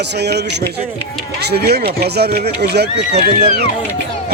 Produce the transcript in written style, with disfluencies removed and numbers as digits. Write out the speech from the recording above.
Yere düşmeyecek. İşte diyorum ya, pazar yeri özellikle kadınların.